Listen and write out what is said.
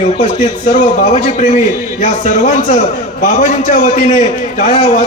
उपस्थित सर्व बाबाजी प्रेमी या सर्वांचं बाबाजींच्या वतीने टाळ्या.